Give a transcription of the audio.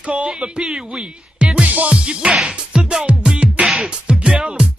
Called the Pee Wee. It's funky fresh, so don't read dickle. So get on the